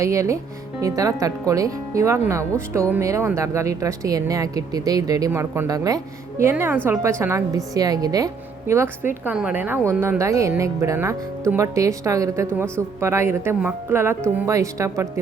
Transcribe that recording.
ಕೈಯಲ್ಲಿ ಈ ಥರ ತಟ್ಕೊಳ್ಳಿ. ಇವಾಗ ನಾವು ಸ್ಟವ್ ಮೇಲೆ ಒಂದು ಅರ್ಧ ಲೀಟ್ರಷ್ಟು ಎಣ್ಣೆ ಹಾಕಿಟ್ಟಿದ್ದೆ. ಇದು ರೆಡಿ ಮಾಡ್ಕೊಂಡಾಗಲೇ ಎಣ್ಣೆ ಒಂದು ಸ್ವಲ್ಪ ಚೆನ್ನಾಗಿ ಬಿಸಿಯಾಗಿದೆ. ಇವಾಗ ಸ್ವೀಟ್ ಕಾರ್ನ್ ವಡೆನ ಒಂದೊಂದಾಗಿ ಎಣ್ಣೆಗೆ ಬಿಡೋಣ. ತುಂಬ ಟೇಸ್ಟಾಗಿರುತ್ತೆ, ತುಂಬ ಸೂಪರಾಗಿರುತ್ತೆ. ಮಕ್ಕಳೆಲ್ಲ ತುಂಬ ಇಷ್ಟಪಟ್ಟು.